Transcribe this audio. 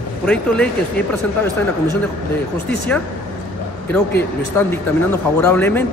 Proyecto de ley que he presentado está en la Comisión de Justicia. Creo que lo están dictaminando favorablemente.